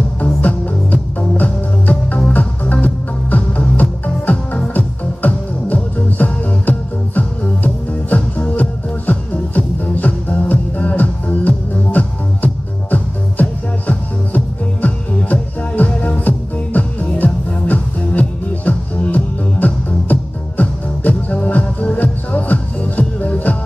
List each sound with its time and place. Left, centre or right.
0.2 s music: left
21.1 s music: left